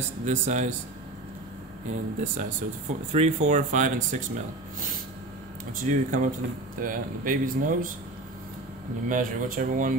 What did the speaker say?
This size and this size. So it's 4, 3, 4, 5, and 6 mil. What you do, you come up to the baby's nose and you measure whichever one.